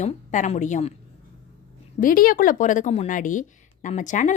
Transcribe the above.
பெற முடியும். வீடியோக்குள்ளே போகிறதுக்கு முன்னாடி நம்ம சேனலை